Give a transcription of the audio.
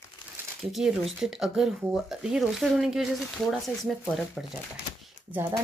क्योंकि ये रोस्टेड अगर हुआ, ये रोस्टेड होने की वजह से थोड़ा सा इसमें फ़र्क पड़ जाता है, ज़्यादा।